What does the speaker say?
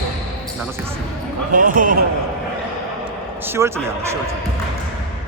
나갈 수 있어요. 10월쯤에 아마 10월쯤.